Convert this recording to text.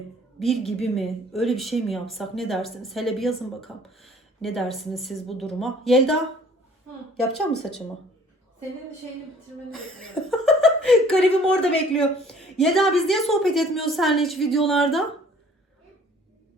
Bir gibi mi? Öyle bir şey mi yapsak? Ne dersiniz? Hele bir yazın bakalım. Ne dersiniz siz bu duruma? Yelda, yapacak mı saçımı? Senin şeyini bitirmeni bekliyorum. Garibim orada bekliyor. Yelda, biz niye sohbet etmiyoruz seninle hiç videolarda?